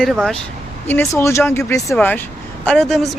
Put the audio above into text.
Var. Yine solucan gübresi var. Aradığımız